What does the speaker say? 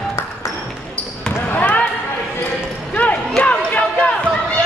Good. Go, go, go.